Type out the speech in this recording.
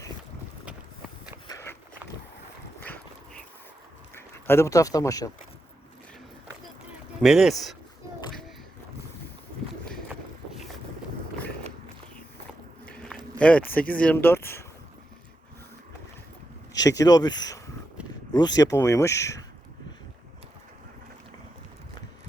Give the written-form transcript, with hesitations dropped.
Hadi bu taraftan başlayalım. Melis. Evet, 824 çekili obüs. Rus yapımıymış.